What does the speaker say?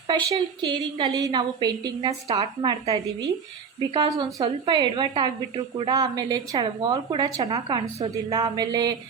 Special ಕೇರಿಂಗಲ್ಲಿ ನಾವು ಪೇಂಟಿಂಗ್ನ start ಮಾಡ್ತಾ ಇದ್ದೀವಿ. Because ಒಂದು ಸ್ವಲ್ಪ ಎಡವಟ್ಟು ಆಗಿಬಿಟ್ರು ಕೂಡ ಆಮೇಲೆ ವಾಲ್ ಕೂಡ ಚೆನ್ನಾಗಿ ಕಾಣಿಸೋದಿಲ್ಲ. ಆಮೇಲೆ.